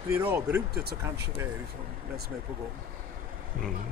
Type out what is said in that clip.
Blir det avbrutet så kanske det är liksom den som är på gång.